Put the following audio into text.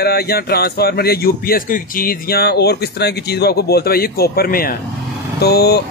या ट्रांसफार्मर या यूपीएस कोई चीज़ या और किस तरह की चीज़ वो आपको बोलता है ये कॉपर में है। तो।